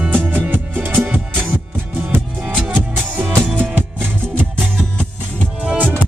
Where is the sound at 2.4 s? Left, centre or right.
Right.